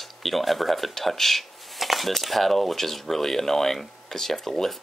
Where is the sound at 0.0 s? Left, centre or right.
Centre.